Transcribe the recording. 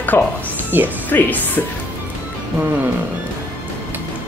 Course. Yes. Please.